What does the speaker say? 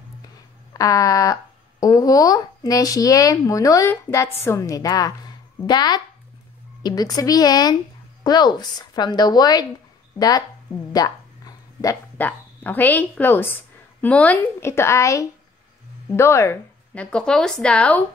오후 4시에 문을 닫습니다. 닫, ibig sabihin, close. From the word 닫다. 닫다. Okay? Close. 문, ito ay door. Nagko-close daw.